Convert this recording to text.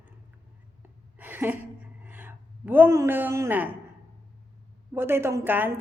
วงหนึ่งน่ะบ่ได้ต้องการ